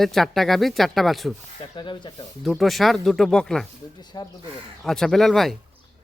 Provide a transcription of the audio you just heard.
চারটা গাভি, চারটা বাছুর। চারটা গাবি, চারটা বাছুর। দুটো ষাঁড়, দুটো বকনা। দুটি সার, দুটো বকনা। আচ্ছা বেলাল ভাই।